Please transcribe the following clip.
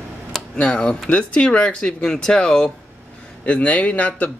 Now, this T-Rex, if you can tell, is maybe not the